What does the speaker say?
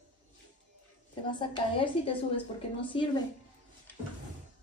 Te vas a caer si te subes porque no sirve.